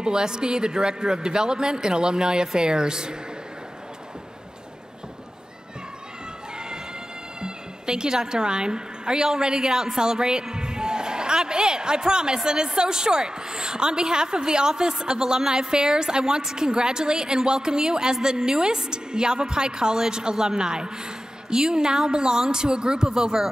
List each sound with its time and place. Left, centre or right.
0.0 s a woman's voice: centre
7.4 s a woman's voice: centre